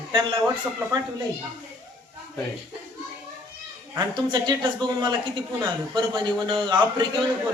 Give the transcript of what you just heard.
त्यांना व्हॉट्सअपला पाठवलंय. होय. आणि तुमचा स्टेटस बघून मला किती फोन आलं, परभणीवरून, आफ्रिकेवरून फोन.